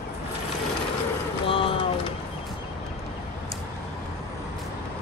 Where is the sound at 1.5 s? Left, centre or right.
Centre.